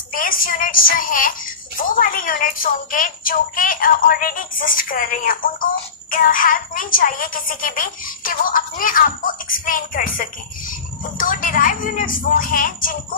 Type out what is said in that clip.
Base units जो हैं वो वाले यूनिट्स होंगे जो कि ऑलरेडी एग्जिस्ट कर रही हैं, उनको हेल्प नहीं चाहिए किसी की भी कि वो अपने आप को एक्सप्लेन कर सकें। तो डिराइव्ड यूनिट्स वो हैं जिनको